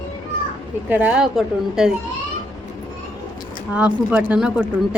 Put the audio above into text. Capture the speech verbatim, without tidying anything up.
ఇక్కడ ఒకటి ఉంటుంది, ఆఫ్ బటన్ ఒకటి ఉంటుంది.